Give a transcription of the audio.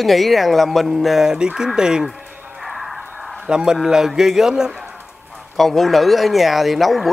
Nghĩ rằng là mình đi kiếm tiền là mình là ghê gớm lắm, còn phụ nữ ở nhà thì nấu.